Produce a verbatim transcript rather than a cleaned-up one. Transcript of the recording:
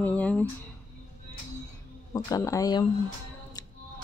Nih makan ayam.